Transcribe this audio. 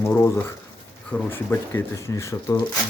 Морозах, хороші батьки, точніше, то.